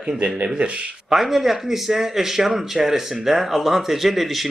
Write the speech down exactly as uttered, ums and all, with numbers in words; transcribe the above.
Denilebilir. Aynel yakin ise eşyanın çehresinde Allah'ın tecelli edişini